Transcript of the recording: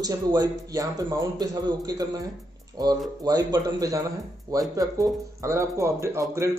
यहाँ पे वाइप, यहाँ पे माउंट पे सब ओके करना है और वाइप बटन पे जाना है। वाइप पे आपको अगर आपको अपग्रेड।